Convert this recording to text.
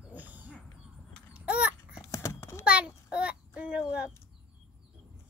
Ban.